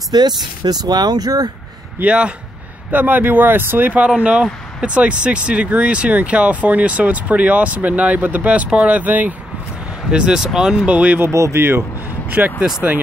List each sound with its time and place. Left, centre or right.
0.1 s speech: right
0.7 s speech: right
2.0 s speech: centre
10.1 s speech: centre
11.1 s speech: right
12.3 s speech: right